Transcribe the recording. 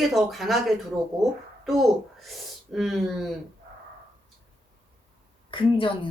더 강하게 들어오고 또 금전.